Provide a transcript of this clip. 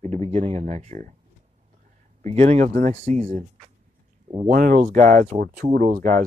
Be the beginning of next year. Beginning of the next season, one of those guys or two of those guys